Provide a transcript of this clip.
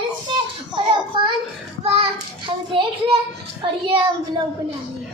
और अफान हम देख रहे हैं और ये हम लोग बना रहे हैं।